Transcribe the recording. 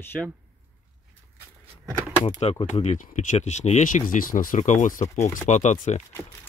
Вот так вот выглядит перчаточный ящик. Здесь у нас руководство по эксплуатации.